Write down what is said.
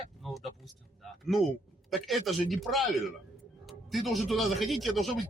Ну, допустим, да. Ну, так это же неправильно. Ты должен туда заходить, тебе должно быть.